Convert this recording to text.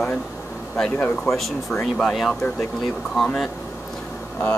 But I do have a question for anybody out there. If they can leave a comment.